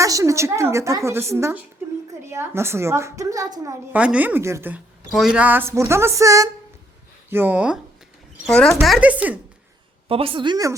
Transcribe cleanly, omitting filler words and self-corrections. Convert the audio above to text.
Ben şimdi çıktım yatak Ben de şimdi odasından. çıktım yukarıya. Nasıl yok? Baktım zaten her yere. Banyoya mı girdi? Poyraz burada mısın? Yo. Poyraz neredesin? Babası duymuyor musun?